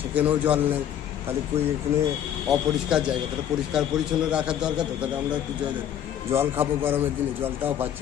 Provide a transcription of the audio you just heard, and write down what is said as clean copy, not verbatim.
সেখানেও জল নেই। তাহলে কই এখানে অপরিষ্কার জায়গা, তাহলে পরিষ্কার পরিচ্ছন্ন রাখার দরকার তো। তাহলে আমরা একটু জল খাবো গরমের দিনে, জলটাও পাচ্ছি।